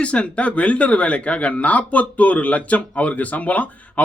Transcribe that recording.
ரீசெண்டா வெல்டர் வேலைக்காக 41 லட்சம் அவருக்கு சம்பளம்.